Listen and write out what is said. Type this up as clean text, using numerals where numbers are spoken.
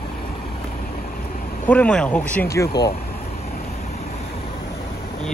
これもやん、北神急行。い